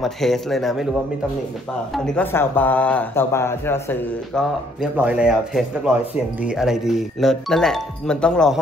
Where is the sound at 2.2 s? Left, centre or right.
Left.